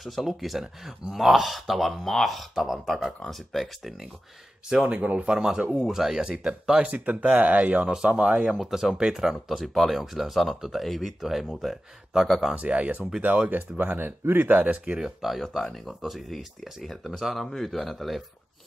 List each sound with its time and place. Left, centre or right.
0.0 s speech: centre
4.8 s speech: right
5.3 s speech: centre
6.9 s speech: right
8.5 s speech: centre
12.5 s speech: right
15.0 s speech: centre